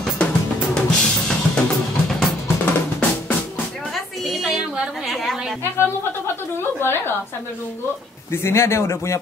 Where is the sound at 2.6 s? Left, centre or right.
Centre.